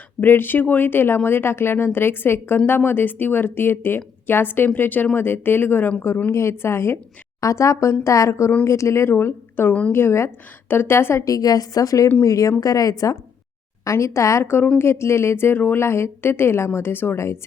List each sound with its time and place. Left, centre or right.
0.2 s speech: left
6.3 s speech: left
7.4 s speech: left
9.1 s speech: left
11.3 s a woman's voice: left
13.8 s speech: left